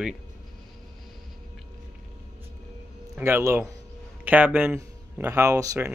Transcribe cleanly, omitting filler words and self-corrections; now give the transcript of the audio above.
Sweet. I got a little cabin and a house right